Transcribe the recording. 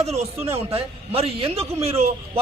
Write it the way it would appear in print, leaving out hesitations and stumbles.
వస్తూనే ఉంటాయి. మరి ఎందుకు మీరు?